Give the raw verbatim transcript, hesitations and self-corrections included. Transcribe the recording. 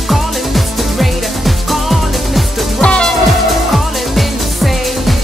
Call him Mister Raider, call him Mister Wrong, call him insane.